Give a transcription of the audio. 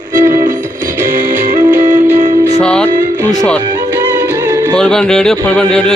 Short, two short, 4 band radio, 4 band radio.